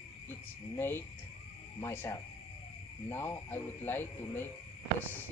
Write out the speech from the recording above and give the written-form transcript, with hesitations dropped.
It's made myself. Now I would like to make the.